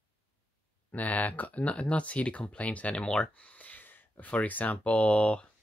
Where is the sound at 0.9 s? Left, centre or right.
Left.